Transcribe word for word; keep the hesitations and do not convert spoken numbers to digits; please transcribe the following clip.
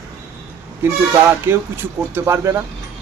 কিন্তু তারা কেউ কিছু করতে পারবে না।